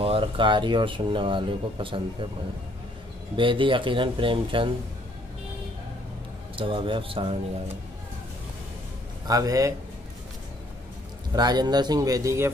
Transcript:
और कारी और सुनने वालों को पसंद पे। बेदी यकीनन प्रेमचंद सबब है अफसाना निगार। अब है राजेंद्र सिंह बेदी के।